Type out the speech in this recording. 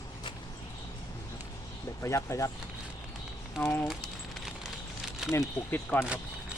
แบบประหยัดประหยัด เอา เน้นปลูกติดก่อนครับ